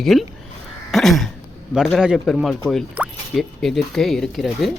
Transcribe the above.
வரதராஜ பெருமாள் கோயில் எதிர்க்கே இருக்கிறது.